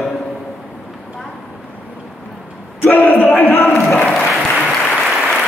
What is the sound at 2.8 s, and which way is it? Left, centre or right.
Speech, left.